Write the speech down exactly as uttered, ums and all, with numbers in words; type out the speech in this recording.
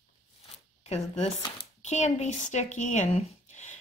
'cause this can be sticky and